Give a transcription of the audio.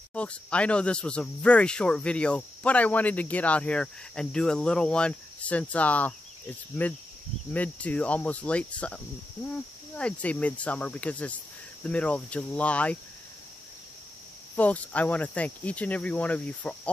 Folks, I know this was a very short video, but I wanted to get out here and do a little one since it's mid to almost late, I'd say midsummer because it's the middle of July. Folks, I want to thank each and every one of you for